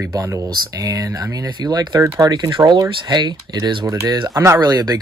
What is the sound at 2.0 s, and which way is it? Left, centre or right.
Speech, right.